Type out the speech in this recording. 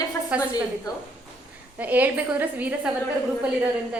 First ಬಂದಿತ್ತು. ಹೇಳ್ಬೇಕು ಅಂದ್ರೆ ವೀರ ಸಾವರ್ಕರ್ ಗ್ರೂಪಲ್ಲಿ ಇರೋದ್ರಿಂದ.